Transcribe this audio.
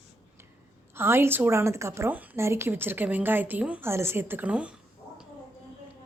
Oil சூடானதுக்கப்புறம் நறுக்கி வச்சுருக்க வெங்காயத்தையும் அதில் சேர்த்துக்கணும்.